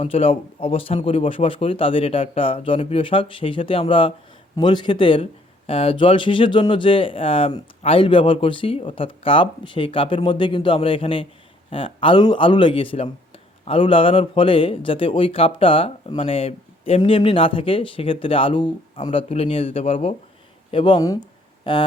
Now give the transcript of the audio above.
অঞ্চলে অবস্থান করি, বসবাস করি, তাদের এটা একটা জনপ্রিয় শাক। সেই সাথে আমরা মরিচ ক্ষেতের জলসেচের জন্য যে আইল ব্যবহার করছি, অর্থাৎ কাপ, সেই কাপের মধ্যে কিন্তু আমরা এখানে আলু আলু লাগিয়েছিলাম। আলু লাগানোর ফলে যাতে ওই কাপটা মানে এমনি এমনি না থাকে, সেক্ষেত্রে আলু আমরা তুলে নিয়ে যেতে পারবো এবং।